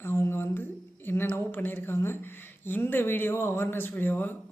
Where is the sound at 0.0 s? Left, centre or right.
Left.